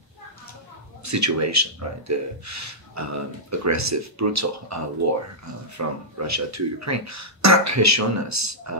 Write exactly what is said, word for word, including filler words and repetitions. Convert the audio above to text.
Situation, right? The um, aggressive, brutal uh, war uh, from Russia to Ukraine has shown us. Uh,